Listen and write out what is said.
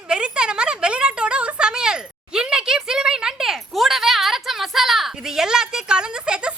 வெறித்தனமான வெளிநாட்டோட ஒரு சமையல். இன்னைக்கு சிலுவை நண்டு கூடவே அரைச்ச மசாலா, இது எல்லாத்தையும் கலந்து சேர்த்து.